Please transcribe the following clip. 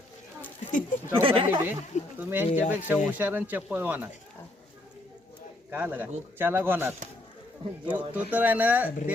चौघांनी बी तुम्ही यांच्यापेक्षा हुशार आणि चप्पल होणार. काय आलं का? चालाक होणार. तू तर आहे ना.